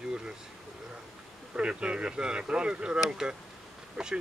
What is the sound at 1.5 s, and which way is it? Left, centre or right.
Speech, right.